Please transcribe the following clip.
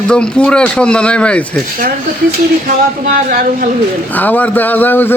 একদম পুরা সন্ধ্যা নাই পাইছে। কারণ তো খিচুড়ি খাওয়া তোমার আরো ভালো হবে না। আবার দেখা যায়।